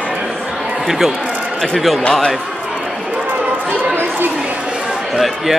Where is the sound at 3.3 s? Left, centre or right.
Right.